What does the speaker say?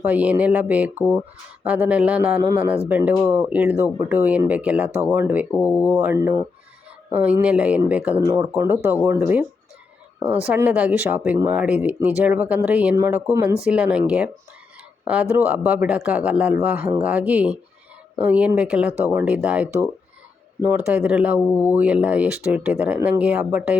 ಏನೆಲ್ಲ ಬೇಕು ಅದನ್ನೆಲ್ಲ ನಾನು ನನ್ನ ಹಸ್ಬೆಂಡು ಇಳಿದೋಗ್ಬಿಟ್ಟು ಏನು ಬೇಕೆಲ್ಲ ತೊಗೊಂಡ್ವಿ. ಹೂವು, ಹಣ್ಣು, ಇನ್ನೆಲ್ಲ ಏನು ಬೇಕು ಅದನ್ನು ನೋಡಿಕೊಂಡು ತೊಗೊಂಡ್ವಿ. ಸಣ್ಣದಾಗಿ ಶಾಪಿಂಗ್ ಮಾಡಿದ್ವಿ. ನಿಜ ಹೇಳ್ಬೇಕಂದ್ರೆ ಏನು ಮಾಡೋಕ್ಕೂ ಮನಸ್ಸಿಲ್ಲ ನನಗೆ, ಆದರೂ ಹಬ್ಬ ಬಿಡೋಕ್ಕಾಗಲ್ಲ ಅಲ್ವಾ, ಹಾಗಾಗಿ ಏನು ಬೇಕೆಲ್ಲ ತೊಗೊಂಡಿದ್ದಾಯಿತು. ನೋಡ್ತಾ ಇದ್ರಲ್ಲ ಹೂವು ಎಲ್ಲ ಎಷ್ಟು ಇಟ್ಟಿದ್ದಾರೆ. ನನಗೆ ಹಬ್ಬ ಟೈಮ್.